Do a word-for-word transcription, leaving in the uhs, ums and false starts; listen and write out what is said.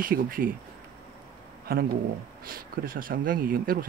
지식 없이 하는 거고, 그래서 상당히 지금 애로.